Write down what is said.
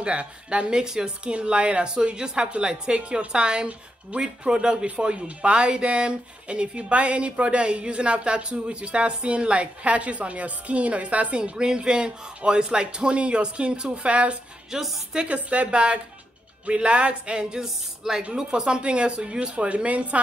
That makes your skin lighter. So you just have to like take your time, read product before you buy them. And if you buy any product and you're using after 2 weeks, you start seeing like patches on your skin, or you start seeing green vein, or it's like toning your skin too fast, just take a step back, relax, and just like look for something else to use for the meantime.